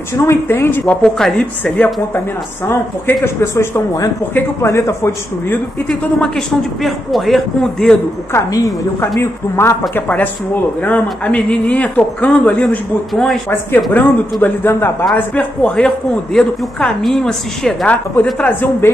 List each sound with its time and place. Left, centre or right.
0.2 s speech: left
1.0 s a man's voice: centre
2.1 s speech: left
4.6 s speech: left
5.9 s speech: centre
8.3 s a woman's voice: left
9.2 s speech: left
12.6 s speech: centre
14.0 s speech: centre
15.1 s a man's voice: centre
18.4 s speech: left